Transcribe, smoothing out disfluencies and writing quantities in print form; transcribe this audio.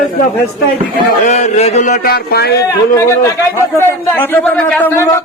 Regulator pipe গুলো। সচেতনতামূলক।